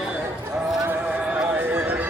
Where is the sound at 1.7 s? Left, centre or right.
Right.